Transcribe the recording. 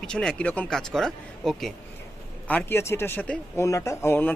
পিছনে একই রকম কাজ করা। ওকে, আর কি আছে এটার সাথে? ওড়নাটা।